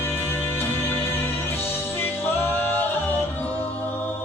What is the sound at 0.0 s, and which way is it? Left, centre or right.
Music, left.